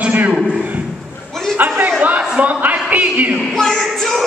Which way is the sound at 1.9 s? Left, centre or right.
Right.